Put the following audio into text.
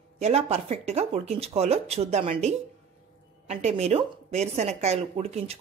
ఎలా పర్ఫెక్ట్గా ఉడికించుకోవాలో చూద్దామండి. అంటే మీరు వేరుశనగకాయలు ఉడికించుకో.